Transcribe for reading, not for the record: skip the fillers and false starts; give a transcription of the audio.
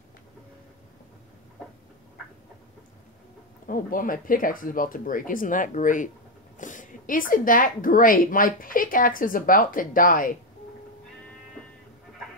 Oh boy, my pickaxe is about to break. Isn't that great? Isn't that great? My pickaxe is about to die.